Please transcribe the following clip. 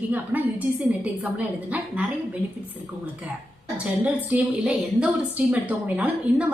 அப்படின்னா UGC net எக்ஸாம்லாம் எழுதுங்க, நிறைய பெனிஃபிட்ஸ் இருக்கு உங்களுக்கு. ஜென்ரல் ஸ்ட்ரீம் இல்லை எந்த ஒரு ஸ்ட்ரீம் எடுத்தவங்க வேணாலும் இந்த.